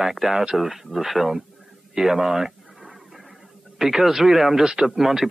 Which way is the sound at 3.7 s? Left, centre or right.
Centre.